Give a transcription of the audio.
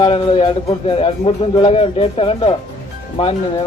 2-3 ದಿನದೊಳಗೆ ಡೇಟ್ ತಗೊಂಡು ಮಾನ್ಯ.